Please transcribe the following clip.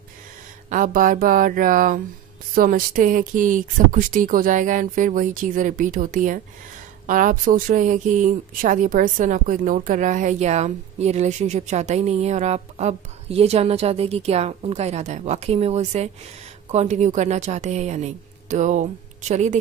आप बार बार समझते हैं कि सब कुछ ठीक हो जाएगा एंड फिर वही चीज़ें रिपीट होती हैं और आप सोच रहे हैं कि शायद ये पर्सन आपको इग्नोर कर रहा है या ये रिलेशनशिप चाहता ही नहीं है, और आप अब ये जानना चाहते हैं कि क्या उनका इरादा है, वाकई में वो इसे कंटिन्यू करना चाहते हैं या नहीं। तो चलिए।